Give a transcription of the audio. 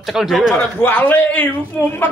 Cekel dhewe. Balik mumet.